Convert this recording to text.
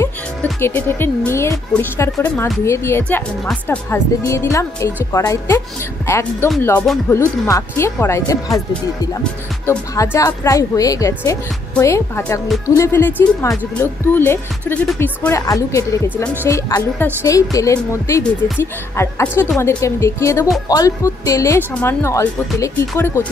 তো কেটে টেটে নিয়ে পরিষ্কার করে মা ধুয়ে দিয়েছে। আর মাছটা ভাজতে দিয়ে দিলাম এই যে কড়াইতে, একদম লবণ হলুদ মাখিয়ে কড়াইতে ভাজতে দিয়ে দিলাম। তো ভাজা প্রায় হয়ে গেছে, হয়ে ভাজাগুলো তুলে ফেলেছি। মাছগুলো তুলে ছোটো ছোটো পিস করে আলু কেটে রেখেছিলাম, সেই আলুটা সেই তেলের মধ্যেই ভেজেছি। আর আজকে তোমাদেরকে আমি দেখিয়ে দেবো অল্প তেলে, সামান্য অল্প তেলে কী করে কচু।